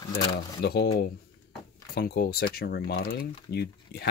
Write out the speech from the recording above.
The whole Funko section remodeling, you